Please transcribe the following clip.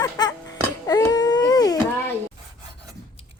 เอ้ย